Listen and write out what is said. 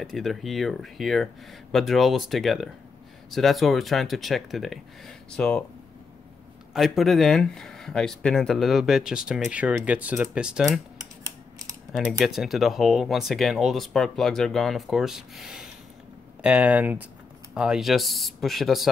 Either here or here, but they're always together. So that's what we're trying to check today. So I put it in, I spin it a little bit just to make sure it gets to the piston and it gets into the hole. Once again, all the spark plugs are gone, of course. And I just push it aside.